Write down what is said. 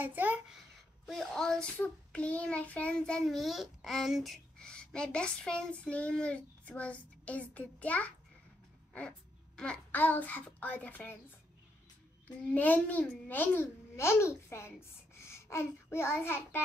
We also play, my friends and me, and my best friend's name is Ditya. I also have other friends. Many, many, many friends. And we all had